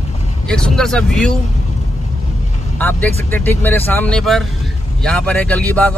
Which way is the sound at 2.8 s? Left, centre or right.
Centre.